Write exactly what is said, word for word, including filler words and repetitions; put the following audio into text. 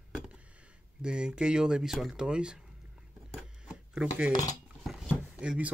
De K O de Visual Toys. Creo que el Visual